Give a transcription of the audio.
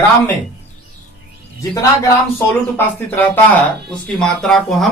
ग्राम में जितना ग्राम सॉल्यूट उपस्थित रहता है उसकी मात्रा को हम।